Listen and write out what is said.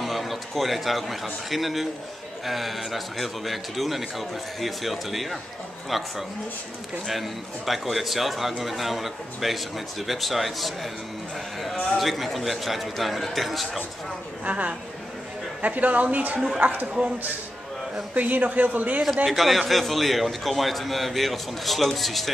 Omdat de Cordaid daar ook mee gaat beginnen nu. Daar is nog heel veel werk te doen en ik hoop hier veel te leren van Akvo. Okay. En bij Cordaid zelf hou ik me met name bezig met de websites en de ontwikkeling van de websites, met name de technische kant. Aha. Heb je dan al niet genoeg achtergrond? Kun je hier nog heel veel leren, denk ik? Ik kan hier nog heel veel leren, want ik kom uit een wereld van gesloten systemen.